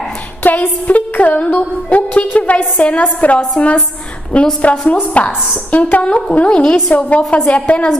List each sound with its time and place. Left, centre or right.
0.4 s music: left
5.1 s a woman's voice: left
6.3 s music: left